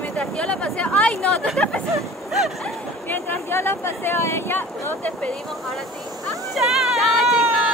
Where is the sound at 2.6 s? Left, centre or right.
Left.